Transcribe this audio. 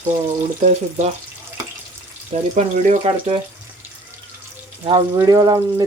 उडतंय सुद्धा, तरी पण व्हिडिओ काढतोय. या व्हिडिओला.